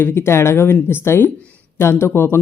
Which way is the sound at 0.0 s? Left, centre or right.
Left.